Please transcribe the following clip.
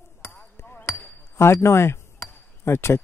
8-9 है। अच्छा।